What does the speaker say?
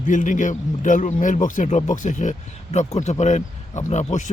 বিল্ডিংয়ে মেল বক্সে, ড্রপ বক্সে এসে ড্রপ করতে পারেন। আপনার পোস্ট।